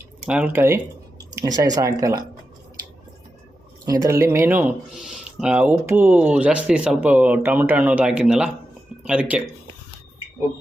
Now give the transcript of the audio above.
ಹಾಗಲಕಾಯಿ ಇಸ ಇಸ ಆಗ್ತಾಯಿಲ್ಲ. ಇದರಲ್ಲಿ ಮೇನು ಉಪ್ಪು ಜಾಸ್ತಿ ಸ್ವಲ್ಪ ಟೊಮೆಟೊ ಹಣ್ಣು ಹಾಕಿದ್ನಲ್ಲ, ಅದಕ್ಕೆ. ಉಪ್ಪು.